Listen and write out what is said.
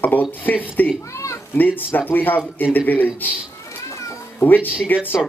About 50 needs that we have in the village, which he gets.